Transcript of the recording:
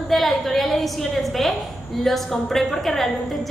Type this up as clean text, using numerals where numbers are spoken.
De la editorial Ediciones B. Los compré porque realmente